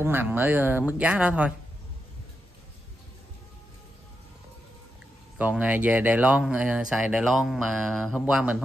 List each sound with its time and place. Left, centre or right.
0.0 s speech: centre
5.4 s speech: centre